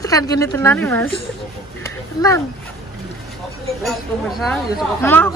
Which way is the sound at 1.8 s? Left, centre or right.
Centre.